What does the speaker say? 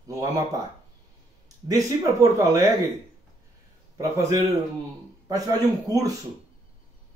No Amapá. Desci para Porto Alegre para participar de um curso.